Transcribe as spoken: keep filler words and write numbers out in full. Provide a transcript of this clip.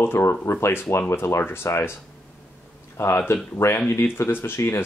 Or replace one with a larger size. Uh, the RAM you need for this machine is